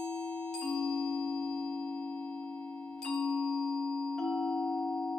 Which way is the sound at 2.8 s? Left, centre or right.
Centre.